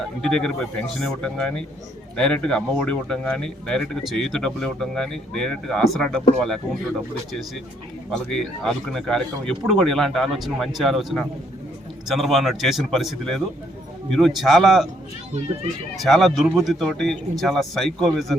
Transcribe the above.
ఇంటి దగ్గర పోయి పెన్షన్ ఇవ్వటం కానీ, డైరెక్ట్గా అమ్మ ఒడి ఇవ్వటం కానీ, డైరెక్ట్గా చేయూత డబ్బులు ఇవ్వటం కానీ, డైరెక్ట్గా ఆసరా డబ్బులు వాళ్ళ అకౌంట్లో డబ్బులు ఇచ్చేసి వాళ్ళకి ఆదుకునే కార్యక్రమం ఎప్పుడు కూడా ఇలాంటి ఆలోచన, మంచి ఆలోచన చంద్రబాబు నాయుడు చేసిన పరిస్థితి లేదు. ఈరోజు చాలా చాలా దుర్బుద్ధితోటి, చాలా సైకో విజన్.